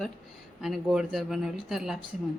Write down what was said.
आणि गोड जर बनवली तर लापसी म्हणतात.